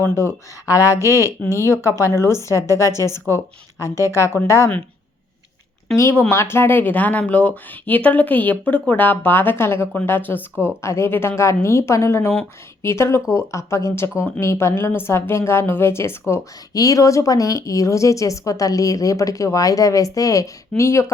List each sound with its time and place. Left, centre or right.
0.0 s a woman's voice: left
6.0 s speech: left
10.8 s a woman's voice: left
16.7 s a woman's voice: left